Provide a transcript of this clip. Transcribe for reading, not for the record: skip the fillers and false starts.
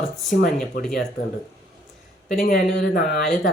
കുറച്ച് മഞ്ഞൾപ്പൊടി ചേർത്തുന്നുണ്ട്. പിന്നെ ഞാനൊരു 4